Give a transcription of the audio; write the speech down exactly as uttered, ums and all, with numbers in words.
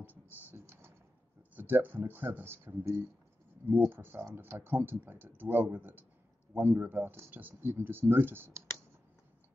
The depth in a crevice can be more profound if I contemplate it, dwell with it, wonder about it, just even just notice it.